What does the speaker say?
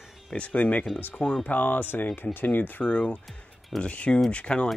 Basically making this corn palace and continued through. There's a huge kind of like